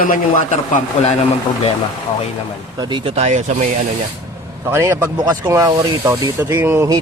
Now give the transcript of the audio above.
Naman yung water pump, wala naman problema. Okay naman. So dito tayo sa may ano niya. So kanina pagbukas ko nga ako rito, dito yung heat.